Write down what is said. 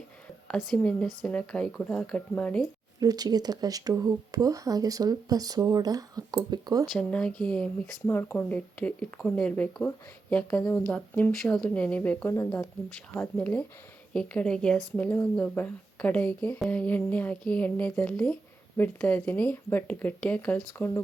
ಹಸಿಮೆಣಸಿನಕಾಯಿ ಕೂಡ ಕಟ್ ಮಾಡಿ, ರುಚಿಗೆ ತಕ್ಕಷ್ಟು ಉಪ್ಪು, ಹಾಗೆ ಸ್ವಲ್ಪ ಸೋಡಾ ಹಾಕ್ಕೋಬೇಕು. ಚೆನ್ನಾಗಿ ಮಿಕ್ಸ್ ಮಾಡ್ಕೊಂಡು ಇಟ್ಕೊಂಡಿರಬೇಕು. ಯಾಕಂದರೆ ಒಂದು 10 ನಿಮಿಷ ಆದರೂ ನೆನಿಬೇಕು. ನಂದು 10 ನಿಮಿಷ ಆದಮೇಲೆ ಈ ಕಡೆ ಗ್ಯಾಸ್ ಮೇಲೆ ಒಂದು ಕಡಾಯಿಗೆ ಎಣ್ಣೆ ಹಾಕಿ ಎಣ್ಣೆದಲ್ಲಿ ಬಿಡ್ತಾಯಿದ್ದೀನಿ. ಬಟ್ ಗಟ್ಟಿಯಾಗಿ ಕಲಿಸ್ಕೊಂಡು.